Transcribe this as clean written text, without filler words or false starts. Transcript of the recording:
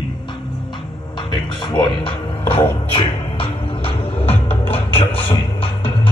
X1 Project Production.